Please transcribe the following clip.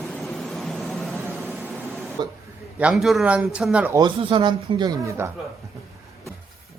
양조를 한 첫날 어수선한 풍경입니다.